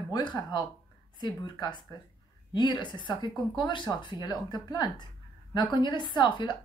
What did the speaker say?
Mooi gehelp, sê boer Kasper. Hier is 'n sakkie komkommersaad vir julle om te plant. Nou kan julle self julle